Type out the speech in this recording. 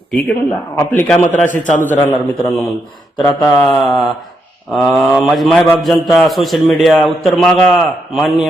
ठीक आहे म्हणलं, आपली कामं तर असे चालूच राहणार मित्रांनो. म्हणून तर आता माझी मायबाप जनता, सोशल मीडिया, उत्तर मागा माननीय.